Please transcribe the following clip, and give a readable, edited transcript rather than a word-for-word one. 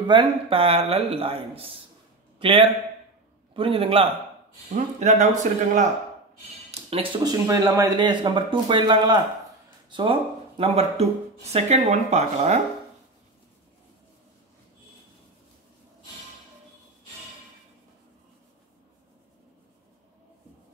Given parallel lines. Clear? புரிஞ்சுதுங்களா? ஏதாவது doubts இருக்குங்களா? நெக்ஸ்ட் கொஸ்டின் போயிடலாமா? இதுலேயே number 2 போயிடலாங்களா? So number 2 second one பார்க்கலாம்.